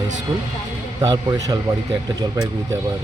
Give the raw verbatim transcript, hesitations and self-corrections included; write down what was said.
School, তারপরে শালবাড়িতে একটা, জলপাইগুড়িতে আবার।